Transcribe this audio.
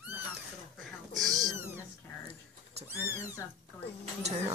To the hospital for help because she has a miscarriage and ends up going. Turn.